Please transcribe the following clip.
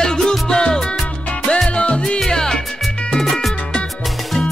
El grupo Melodía.